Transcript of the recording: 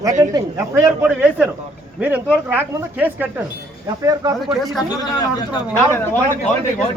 Second thing, FIR కూడా వేశారు. మీరు ఇంతవరకు రాకముందు కేసు కట్టారు. ఎఫ్ఐఆర్ కాపీ కూడా తీసి.